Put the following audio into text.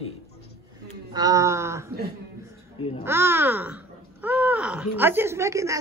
You know. I just recognize.